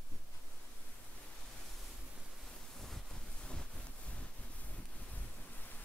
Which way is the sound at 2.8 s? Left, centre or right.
Centre.